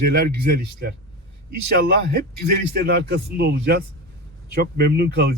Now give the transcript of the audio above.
Güzel işler. İnşallah hep güzel işlerin arkasında olacağız. Çok memnun kalacağız.